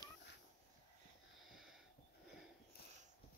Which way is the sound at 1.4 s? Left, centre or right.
Centre.